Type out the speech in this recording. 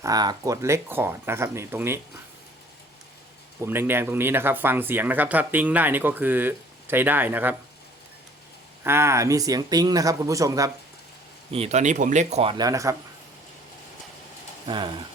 กด record นะครับนี่ตรงนี้ ปุ่มแดงๆตรงนี้นะครับ ฟังเสียงนะครับ ถ้าติ้งได้นี่ก็คือใช้ได้นะครับ มีเสียงติ้งนะครับ คุณผู้ชมครับ นี่ตอนนี้ผม record แล้วนะครับ